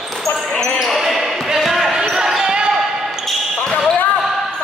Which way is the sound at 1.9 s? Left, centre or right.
Centre.